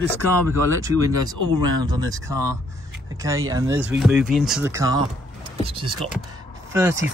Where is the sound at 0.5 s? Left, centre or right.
Centre.